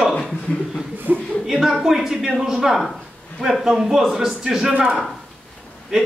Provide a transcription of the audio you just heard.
И на кой тебе нужна в этом возрасте жена?